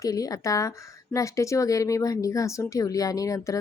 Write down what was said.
केली. आता नाश्त्याची वगैरे मी भांडी घासून ठेवली आणि नंतर.